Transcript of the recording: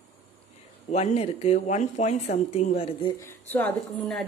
1 இருக்குது, 1 point something வருது. So அதுக்கு முன்னாடி.